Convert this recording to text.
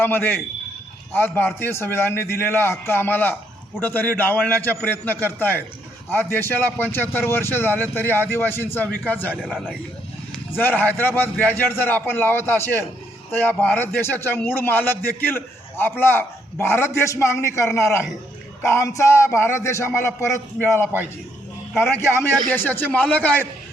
मध्ये आज भारतीय संविधानाने दिलेला हक्क आम्हाला कुठंतरी डावलण्याचा प्रयत्न करतायत. आज देशाला 75 वर्ष झाले तरी आदिवासींचा विकास झालेला नाही. जर हैदराबाद गॅझेट जर आपण लावत असेल तर या भारत देशाच्या मूळ मालक देखील आपला भारत देश मागणी करणार आहे का आमचा भारत देश आम्हाला परत मिळाला पाहिजे, कारण की आम्ही या देशाचे मालक आहेत.